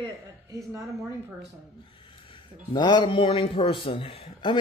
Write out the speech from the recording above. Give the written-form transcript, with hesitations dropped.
He's not a morning person. Not a morning person.